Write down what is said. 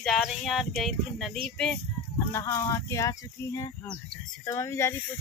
जा रही हैं, आज गई थी नदी पे, नहा वहा के आ चुकी हैं। तो मम्मी जा रही।